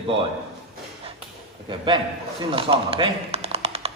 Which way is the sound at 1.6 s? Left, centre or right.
Centre.